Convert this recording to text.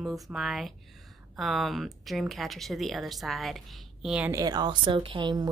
Move my dream catcher to the other side. And it also came